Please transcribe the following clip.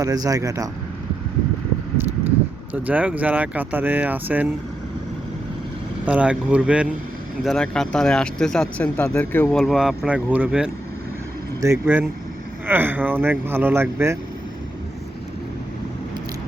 জায়গাটা। তো যাই হোক, যারা কাতারে আছেন তারা ঘুরবেন, যারা কাতারে আসতে চাচ্ছেন তাদেরকেও বলবো আপনারা ঘুরবেন, দেখবেন, অনেক ভালো লাগবে।